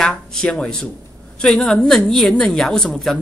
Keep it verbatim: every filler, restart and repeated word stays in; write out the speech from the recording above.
纤维素。所以那个嫩叶嫩芽为什么比较？